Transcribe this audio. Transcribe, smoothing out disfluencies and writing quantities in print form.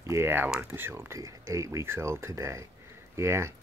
Yeah, I wanted to show them to you. 8 weeks old today. Yeah.